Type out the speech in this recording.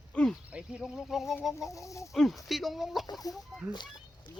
ไปพี่ลงลงลงลงลงลงลงลงพี่ลงลงลงลง